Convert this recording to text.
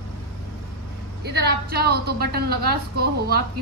इधर आप चाहो तो बटन लगा सको हो, आपकी।